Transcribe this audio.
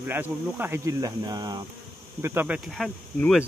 بالعسل واللقاح يجي لهنا. بطبيعة الحال نوازن.